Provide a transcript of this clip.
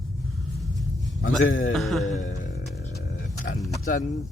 만세. 짠, 짠.